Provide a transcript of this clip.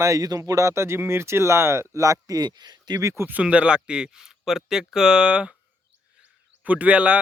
इथून पुढं आता जी मिरची लागते ती बी खूप सुंदर लागते. प्रत्येक फुटव्याला.